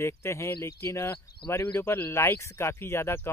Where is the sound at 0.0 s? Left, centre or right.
Left.